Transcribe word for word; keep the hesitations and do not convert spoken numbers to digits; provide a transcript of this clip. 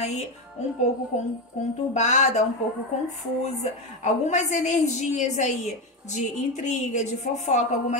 Aí um pouco conturbada, um pouco confusa, algumas energias aí de intriga, de fofoca, algumas